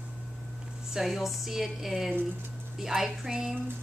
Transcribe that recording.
So you'll see it in the eye cream.